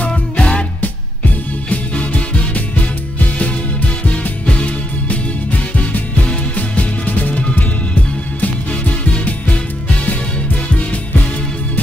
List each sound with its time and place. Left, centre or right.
0.0 s music: left
4.5 s music: left
6.5 s music: left
9.0 s music: left